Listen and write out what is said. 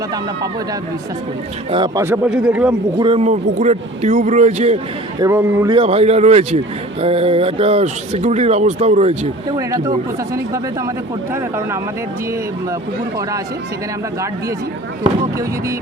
আমরা পাবো, এটা বিশ্বাস করি। পাশাপাশি দেখলাম পুকুরের টিউব রয়েছে এবং নুলিয়া ভাইরা রয়েছে, একটা সিকিউরিটির ব্যবস্থাও রয়েছে। দেখুন, এটা তো প্রশাসনিকভাবে তো আমাদের করতে হবে, কারণ আমাদের যে পুকুর করা আছে সেখানে আমরা গার্ড দিয়েছি, তবুও কেউ যদি